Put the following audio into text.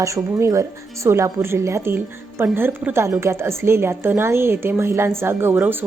पार्श्वभूमीवर सोलापूर जिल्ह्यातील पंढरपूर तालुक्यात असलेल्या तनाळी येथे महिलांचा गौरव.